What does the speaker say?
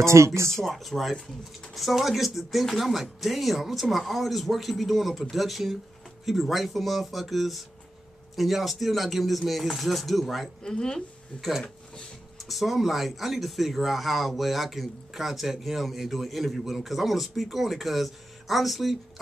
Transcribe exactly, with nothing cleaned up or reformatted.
R and B charts, right? So I guess the thinking, I'm like, damn, I'm talking about all this work he be doing on production. He be writing for motherfuckers, and y'all still not giving this man his just due, right? Mm-hmm. Okay. So I'm like, I need to figure out how way I can contact him and do an interview with him, because I want to speak on it, because honestly,